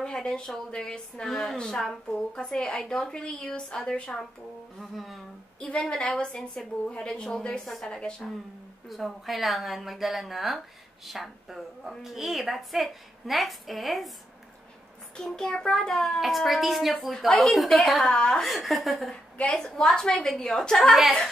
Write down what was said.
Head and Shoulders na shampoo kasi I don't really use other shampoo. Even when I was in Cebu, Head and Shoulders lang talaga siya. So, kailangan magdala ng shampoo. Okay, that's it. Next is skincare products. Expertise niya po to. Ay, hindi ah. Guys, watch my video. Charot! Yes.